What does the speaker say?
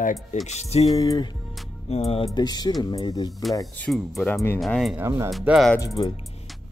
Black exterior. They should have made this black too, but I mean, I'm not Dodge, but.